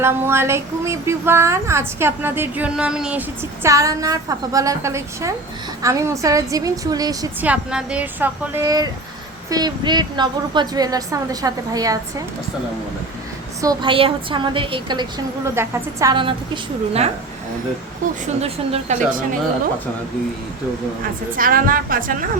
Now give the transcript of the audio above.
আসসালামু আলাইকুম এভরিওয়ান, আজকে আপনাদের জন্য আমি নিয়ে এসেছি চার আনার ফাঁপাবালার কালেকশন। আমি মোসারাত জেবিন চলে এসেছি আপনাদের সকলের ফেভারিট নবরূপা জুয়েলার্স। আমাদের সাথে ভাইয়া আছে। আসসালামু আলাইকুম। সো ভাইয়া হচ্ছে আমাদের এই কালেকশনগুলো দেখাচ্ছে, চার আনা থেকে শুরু না? হ্যাঁ, আমাদের খুব সুন্দর সুন্দর কালেকশন এগুলো। পাঁচ আনা দুইটা। আচ্ছা, চার আনা আর পাঁচ আনা।